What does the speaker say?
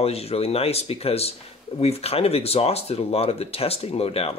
Is really nice because we've kind of exhausted a lot of the testing modalities.